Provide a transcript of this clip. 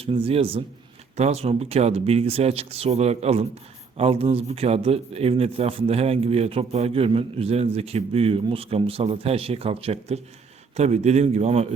İsminizi yazın. Daha sonra bu kağıdı bilgisayar çıktısı olarak alın. Aldığınız bu kağıdı evin etrafında herhangi bir yere toprağa gömün. Üzerinizdeki büyü, muska, musallat her şey kalkacaktır. Tabi dediğim gibi ama.